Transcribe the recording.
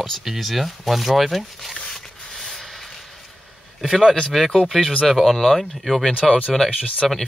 Easier when driving. If you like this vehicle, please reserve it online. You'll be entitled to an extra 70.